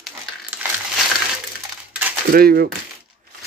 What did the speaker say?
Creio eu.